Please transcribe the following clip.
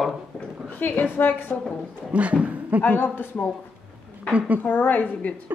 He is like so cool. I love the smoke. Crazy good.